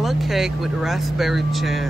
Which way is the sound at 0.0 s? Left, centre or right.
Centre.